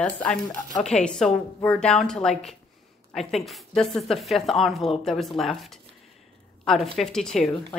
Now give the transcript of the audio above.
Okay, so we're down to like, I think this is the fifth envelope that was left out of 52.